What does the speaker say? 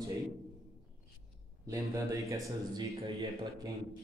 Aí. Lembrando aí que essas dicas aí é para quem